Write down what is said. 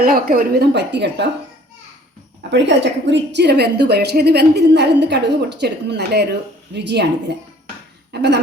വെള്ളമൊക്കെ ഒരുവിധം പറ്റി കേട്ടോ. അപ്പോഴേക്കും അത് ചക്കക്കുരു ഇച്ചിരി വെന്തു പോയി. പക്ഷേ ഇത് വെന്തിരുന്നാലും ഇത് കടുക് പൊട്ടിച്ചെടുക്കുമ്പോൾ നല്ലൊരു രുചിയാണിതിന്. അപ്പം.